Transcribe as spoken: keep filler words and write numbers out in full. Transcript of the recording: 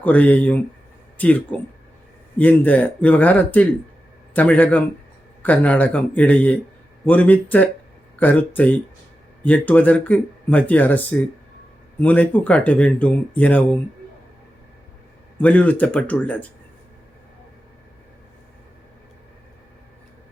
குறையையும் தீர்க்கும். இந்த விவகாரத்தில் தமிழகம், கர்நாடகம் இடையே ஒருமித்த கருத்தை எட்டுவதற்கு மத்திய அரசு முனைப்பு காட்ட வேண்டும் எனவும் வலியுறுத்தப்பட்டுள்ளது.